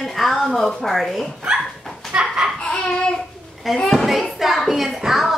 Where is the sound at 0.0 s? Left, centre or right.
Centre.